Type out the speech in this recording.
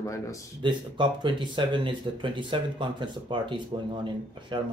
Remind us. This COP27 is the 27th Conference of Parties going on in Sharm.